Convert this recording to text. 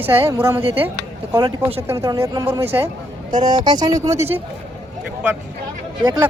आहे मुरामध्ये येते. तर क्वालिटी पाहू शकता मित्रांनो, एक नंबर म्हैस आहे. तर काय सांगली किंमत तिची? 1.5. 1 लाख.